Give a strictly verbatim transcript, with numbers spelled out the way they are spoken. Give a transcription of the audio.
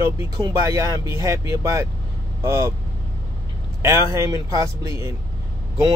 Know, be kumbaya and be happy about uh, Al Haymon possibly and going.